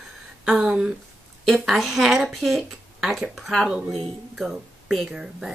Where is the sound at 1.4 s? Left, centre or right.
Centre.